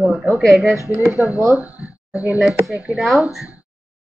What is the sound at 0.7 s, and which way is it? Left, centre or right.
Speech, right.